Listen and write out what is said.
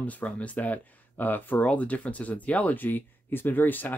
From is that for all the differences in theology, he's been very